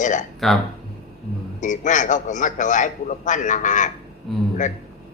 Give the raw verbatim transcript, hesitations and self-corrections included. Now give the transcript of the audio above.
ล่ะ ครับอืม ถือมาเขาก็มาถวายปุรพันธ์ละหา อืม แล้ว